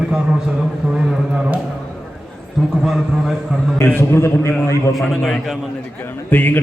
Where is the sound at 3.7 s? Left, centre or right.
Left.